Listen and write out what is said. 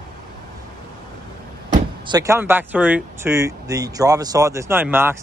So coming back through to the driver's side, there's no marks.